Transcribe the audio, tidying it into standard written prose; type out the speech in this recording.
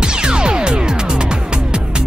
(no speech)